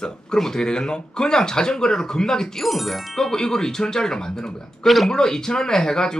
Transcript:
그럼 어떻게 되겠노? 그냥 자전거래로 겁나게 띄우는 거야. 그래갖고 이거를 2,000원짜리로 만드는 거야. 그래서 물론 2,000원에 해가지고.